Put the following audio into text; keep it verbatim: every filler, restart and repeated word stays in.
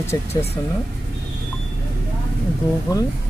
Check చేస్తున్నా. Google.